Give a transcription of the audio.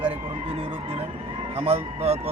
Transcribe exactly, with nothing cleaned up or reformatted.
करून बिनविरोध दिलं. हमाल.